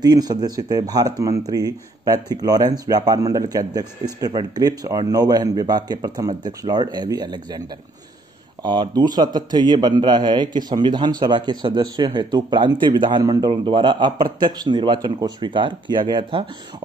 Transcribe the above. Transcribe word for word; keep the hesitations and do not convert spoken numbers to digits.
तीन सदस्य थे, भारत मंत्री पैथिक लॉरेंस, व्यापार मंडल के अध्यक्ष स्टेफर्ड क्रिप्स और नौवहन विभाग के प्रथम अध्यक्ष लॉर्ड एवी अलेक्जेंडर। और दूसरा तथ्य ये बन रहा है कि संविधान सभा के सदस्य हेतु प्रांतीय विधानमंडलों द्वारा अप्रत्यक्ष निर्वाचन को स्वीकार किया गया था।